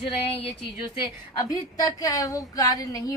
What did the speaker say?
रहे हैं ये चीजों से, अभी तक वो कार्य नहीं।